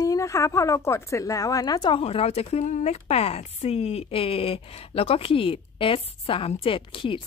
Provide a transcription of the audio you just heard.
นี่นะคะ พอเรากดเสร็จแล้วอ่ะหน้าจอของเราจะขึ้นเลข 8 CA แล้วก็ขีด S 37ขีด